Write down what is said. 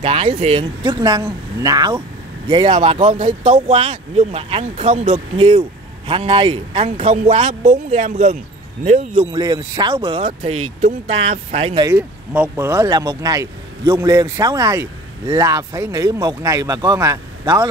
Cải thiện chức năng não. Vậy là bà con thấy tốt quá, nhưng mà ăn không được nhiều. Hàng ngày ăn không quá 4 gram gừng. Nếu dùng liền 6 bữa thì chúng ta phải nghỉ một bữa là một ngày. Dùng liền 6 ngày là phải nghỉ một ngày bà con ạ. Đó.